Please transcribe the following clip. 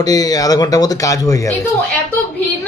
আধা ঘন্টার মধ্যে কাজ হয়ে যাবে। কিন্তু এত ভিড়।